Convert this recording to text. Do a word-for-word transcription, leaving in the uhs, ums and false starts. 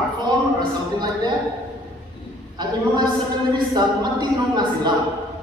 Smartphone or something like that. At yung mga seminarista, matino nga sila.